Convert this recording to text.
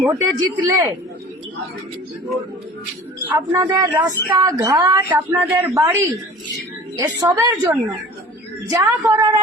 ভোটে জিতলে আপনাদের রাস্তাঘাট, আপনাদের বাড়ি, এসবের জন্য যা করার।